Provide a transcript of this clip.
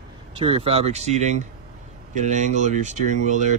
Interior fabric seating. Get an angle of your steering wheel there.